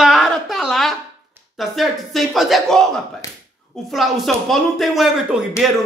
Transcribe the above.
Cara tá lá, tá certo? Sem fazer gol, rapaz. O São Paulo não tem um Everton Ribeiro,